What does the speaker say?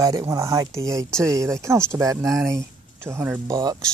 Got it when I hiked the AT. They cost about 90 to 100 bucks.